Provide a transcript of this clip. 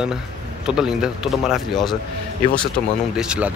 Toda linda, toda maravilhosa. E você tomando um destilado.